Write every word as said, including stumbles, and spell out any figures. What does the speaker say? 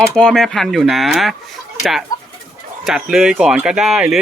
พ่อแม่พันธุ์อยู่นะ จะ จัดเลยก่อนก็ได้หรือ